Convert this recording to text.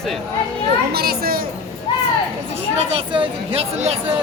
Homer আছে, এই যে সিরাজ আছে, এই যে ঘিয়াচুলি আছে।